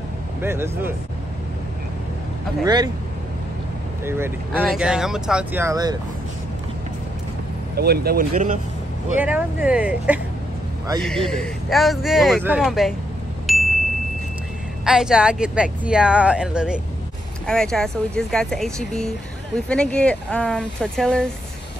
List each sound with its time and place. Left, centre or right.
0.4 s speech: centre
2.6 s speech: centre
4.0 s speech: centre
7.7 s speech: right
9.2 s speech: centre
13.5 s ding: centre
14.9 s speech: centre